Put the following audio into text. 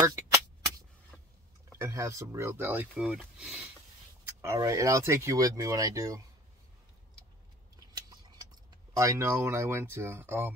And have some real deli food. All right, and I'll take you with me when I do. I know when I went to, oh.